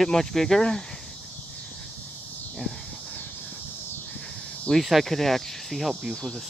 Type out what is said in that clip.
It much bigger? Yeah. At least I could actually see how beautiful this.